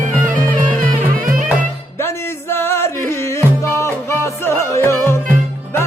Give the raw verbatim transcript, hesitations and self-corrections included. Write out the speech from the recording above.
Denizlerin dalgasıyım.